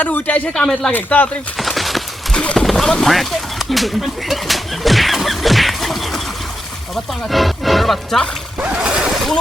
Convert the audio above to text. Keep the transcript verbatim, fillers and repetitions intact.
উইটা এসে কামের লাগে তাড়াতাড়ি। আবার আবার বাচ্চা।